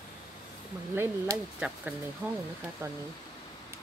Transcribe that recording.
มันเล่นไล่จับกันในห้องนะคะตอนนี้